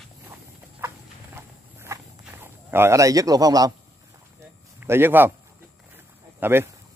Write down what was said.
Rồi ở đây dứt luôn phải không Long? Đây dứt phải không? Là biết.